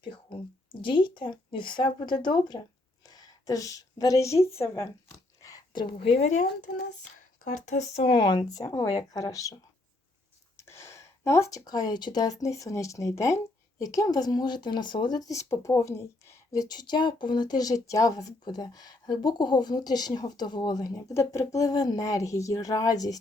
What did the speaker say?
Успіху. Дійте, і все буде добре. Тож бережіть себе. Другий варіант у нас карта Сонця. О, як хорошо. На вас чекає чудесний сонячний день, яким ви зможете насолодитись по повній. Відчуття повноти життя у вас буде, глибокого внутрішнього вдоволення, буде приплив енергії, радість.